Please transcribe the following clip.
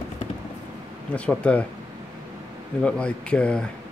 That's what they look like.